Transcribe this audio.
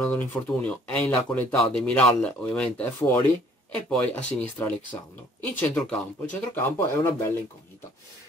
Un infortunio, è in là con l'età, Demiral ovviamente è fuori, e poi a sinistra Alexandro. Il centrocampo è una bella incognita.